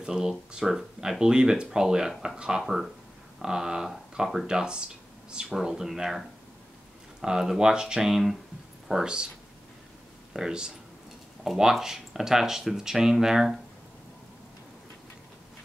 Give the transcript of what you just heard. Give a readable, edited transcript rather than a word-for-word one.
A little sort of, I believe it's probably a copper dust swirled in there. The watch chain, of course, there's a watch attached to the chain there.